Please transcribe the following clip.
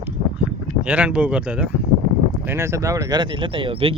હેરાન બહુ કરતા હતા. એના હિસાબે આપણે ઘરેથી લેતા આવ્યા ભેગી.